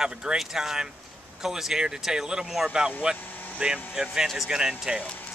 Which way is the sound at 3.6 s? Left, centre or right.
Right.